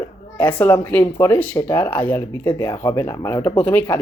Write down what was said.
Asylum claim করে সেটা আর আইআরবিতে দেওয়া হবে না, মানে ওটা প্রথমেই খারিজ।